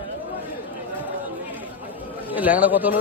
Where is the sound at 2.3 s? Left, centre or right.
Centre.